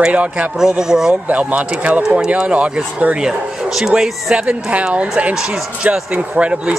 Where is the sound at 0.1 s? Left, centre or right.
Right.